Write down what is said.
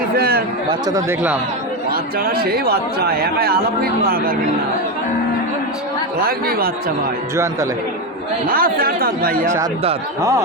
বাচ্চা তো দেখলাম। বাচ্চাটা সেই বাচ্চা, একাই আলাপই করা পারবেন না, লাগবি বাচ্চা ভাই। জোয়ান তাহলে? না, চার দাঁত ভাইয়া। চার দাঁত। হ্যাঁ।